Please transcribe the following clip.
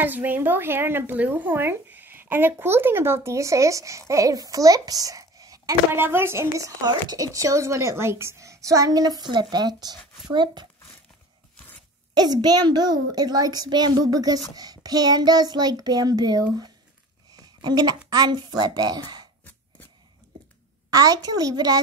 Has rainbow hair and a blue horn. And the cool thing about these is that it flips, and whatever's in this heart, it shows what it likes. So I'm going to flip it. Flip. It's bamboo. It likes bamboo because pandas like bamboo. I'm going to unflip it. I like to leave it as